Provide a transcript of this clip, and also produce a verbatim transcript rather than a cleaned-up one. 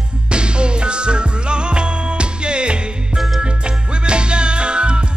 Oh, so long, yeah. We've been down.